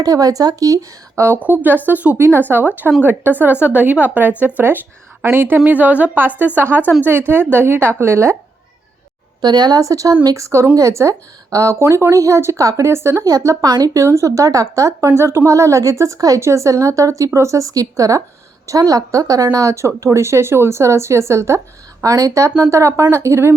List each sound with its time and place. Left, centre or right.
0.0 s speech: right
1.4 s a woman's voice: right
9.4 s speech: right
13.7 s speech: right
13.9 s speech: right